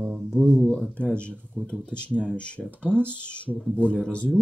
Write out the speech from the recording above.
Был, опять же, какой-то уточняющий отказ, что более.